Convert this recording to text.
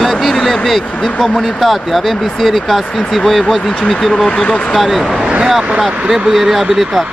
Clădirile vechi din comunitate, avem Biserica Sfinții Voievozi din Cimitirul Ortodox, care neapărat trebuie reabilitată.